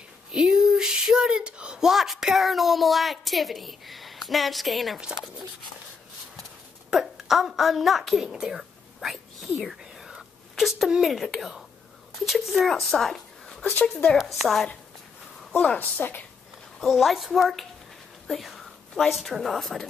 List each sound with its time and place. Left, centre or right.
0.3 s speech: centre
5.0 s speech: centre
6.9 s a woman's voice: centre
9.1 s whispering: centre
10.5 s a woman's voice: centre
14.1 s speech: centre
15.8 s a woman's voice: left
16.8 s a woman's voice: centre